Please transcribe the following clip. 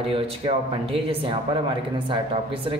हो चुके ओपन, ठीक है। जैसे यहाँ पर हमारे कितने सारे टॉपिक्स।